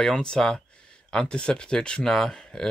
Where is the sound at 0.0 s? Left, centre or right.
Centre.